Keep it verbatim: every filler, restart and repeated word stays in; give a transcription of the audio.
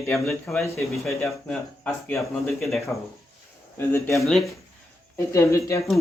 Tablet খাওয়াই সেই বিষয়টা আপনার আজকে আপনাদেরকে দেখাবো। এই যে ট্যাবলেট, এই ট্যাবলেটটা এখন।